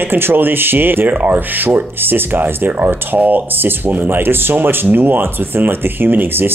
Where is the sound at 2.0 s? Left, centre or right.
Right.